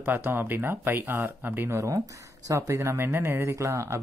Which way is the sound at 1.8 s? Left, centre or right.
Right.